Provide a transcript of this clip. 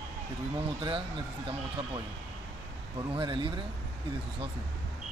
Que tuvimos en Utrera, necesitamos vuestro apoyo. Por un Jerez libre y de sus socios.